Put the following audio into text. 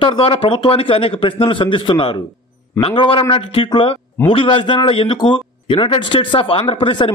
ద్వారా ప్రభుత్వానికి అనేక ప్రశ్నలు సంధిస్తున్నారు. మంగళవారం నాటి ట్వీట్లో మూడు రాజధానుల ఎందుకు United states of Andhra Pradesh అని.